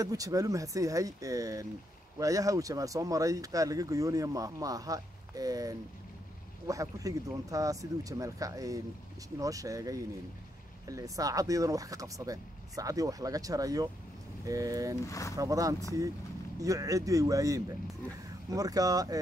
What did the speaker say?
Buu Jamaal u mahadsan yahay. Waayaha uu Jamaal soo maray qaar laga gayoonaya ma aha. Waxaa ku xigi doontaa siduu Jamaal ka inoo sheegay saacadda iyadana wax ka qabsadeen, saacaddii wax laga jarayo, Ramadaantii iyo ceeddii ay waayeenba marka.